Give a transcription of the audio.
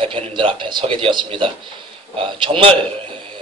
대표님들 앞에 서게 되었습니다. 정말.